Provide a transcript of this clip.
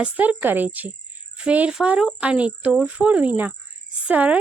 અસર કરે છે. ફેરફારો અને તોડફોડ વિના સરળ.